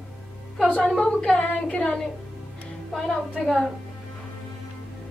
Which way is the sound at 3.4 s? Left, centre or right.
Centre.